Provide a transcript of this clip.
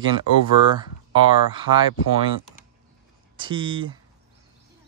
Over our High Point T.